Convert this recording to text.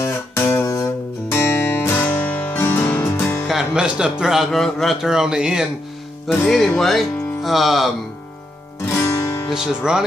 Kind of messed up right there on the end. But anyway, this is Ronnie.